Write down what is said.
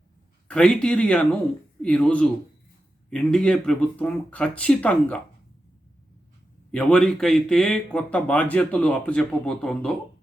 క్రైటీరియాను ఈరోజు ఎన్డీఏ ప్రభుత్వం ఖచ్చితంగా ఎవరికైతే కొత్త బాధ్యతలు అప్పచెప్పబోతోందో.